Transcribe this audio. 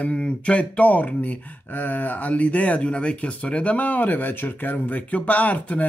Cioè torni all'idea di una vecchia storia d'amore, vai a cercare un vecchio partner.